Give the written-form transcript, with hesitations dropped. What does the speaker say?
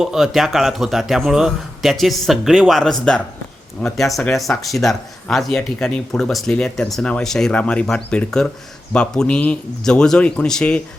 त्या काळात होता. त्यामुळं त्याचे सगळे वारसदार, त्या सगळ्या साक्षीदार आज या ठिकाणी पुढे बसलेले आहेत. त्यांचं नाव आहे शाहीर रामारी भाट पेडकर. बापूंनी जवळजवळ 1900.